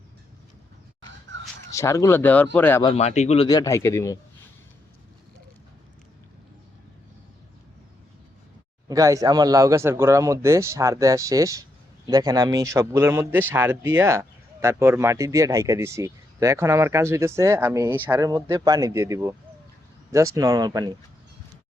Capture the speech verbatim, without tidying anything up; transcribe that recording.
সারগুলো দেওয়ার পরে আবার মাটিগুলো দিয়ে ঢাইকে দিব। গাইস, আমার লাউ গাছের গোড়ার মধ্যে সার দেওয়া শেষ। দেখেন আমি সবগুলোর মধ্যে সার দিয়া তারপর মাটি দিয়ে ঢাইকা দিছি। তো এখন আমার কাজ হইতেছে আমি এই সারের মধ্যে পানি দিয়ে দিব, জাস্ট নর্মাল পানি।